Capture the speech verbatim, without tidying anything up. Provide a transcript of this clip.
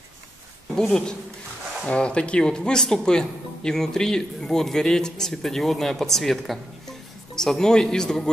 Будут э, такие вот выступы, и внутри будет гореть светодиодная подсветка с одной и с другой.